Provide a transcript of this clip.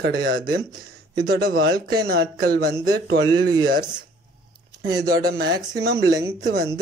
கிடையாது. இதோட வாழ்க்கை நாட்கள் வந்து 12 இயர்ஸ். இதோட மேக்ஸிமம் லெங்க்த்து வந்து